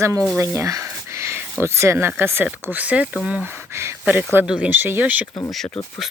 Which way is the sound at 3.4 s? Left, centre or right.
Right.